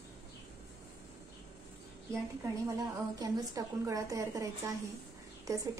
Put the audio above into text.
या ठिकाणी मला कॅनव्हास टाकून गळा तयार करायचा आहे. त्यासाठी.